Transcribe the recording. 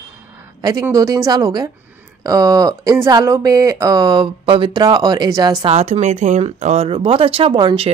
I think 2-3 साल हो गए। इन सालों में पवित्रा और एजाज साथ में थे और बहुत अच्छा बॉन्ड शेयर।